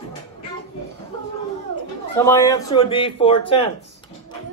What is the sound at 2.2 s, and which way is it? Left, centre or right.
A man's voice, centre.